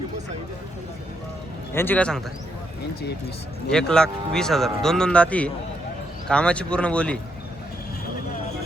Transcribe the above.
यांची काय सांगता? यांचे 120. 1,20,000. दोन दोन दाती, कामाची पूर्ण बोली.